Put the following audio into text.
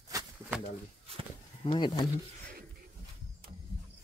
कितने डालबी? मुई डालबी।